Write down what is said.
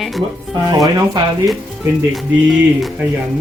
ขอให้น้องฟาริสเป็นเด็กดีขยัน